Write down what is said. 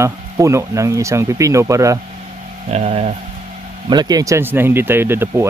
Puno ng isang pipino para malaki ang chance na hindi tayo dadapuan.